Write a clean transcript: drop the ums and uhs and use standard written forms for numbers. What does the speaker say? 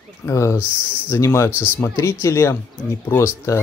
Занимаются смотрители, не просто.